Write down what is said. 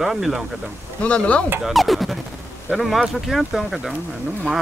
Dá um milhão cada um. Não dá milão? Dá nada. É no máximo quinhentão cada um, é no máximo.